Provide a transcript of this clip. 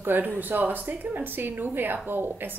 Gør du så også det, kan man sige nu her, hvor altså